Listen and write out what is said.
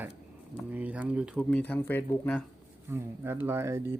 มีทั้ง YouTube มีทั้ง Facebook นะ add ไลน์ ID.